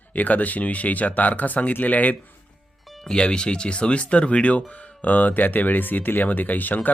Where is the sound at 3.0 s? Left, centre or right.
Left.